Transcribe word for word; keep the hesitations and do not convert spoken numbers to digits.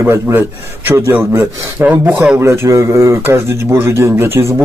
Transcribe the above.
Ебать, блядь, что делать, блядь? А он бухал, блядь, каждый божий день, блядь, из